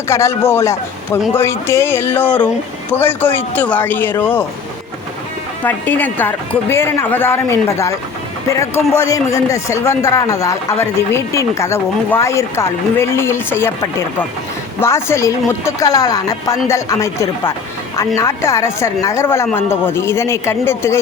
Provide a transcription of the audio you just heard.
கடல் போல பொன்கொழித்தே எல்லோரும் புகழ் கொழித்து வாழியரோ. பட்டினத்தார் குபேரன் அவதாரம் என்பதால் பிறக்கும்போதே மிகுந்த செல்வந்தரானதால் அவரது வீட்டின் கதவும் வாயிற்காலும் வெள்ளியில் செய்யப்பட்டிருக்கும். வாசலில் முத்துக்களாலான பந்தல் அமைத்திருப்பார். அந்நாட்டு அரசர் நகர்வலம் வந்தபோது இதனை கண்டு.